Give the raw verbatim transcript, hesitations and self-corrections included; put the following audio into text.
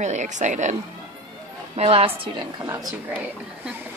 Really excited. My last two didn't come out too great.